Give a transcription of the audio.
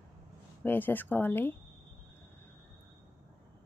వేసేసుకోవాలి.